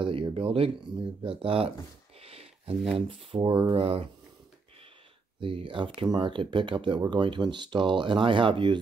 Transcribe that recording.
That you're building. We've got that. And then for the aftermarket pickup that we're going to install, and I have used